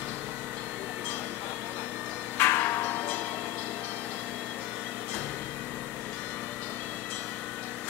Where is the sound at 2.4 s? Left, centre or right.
Left.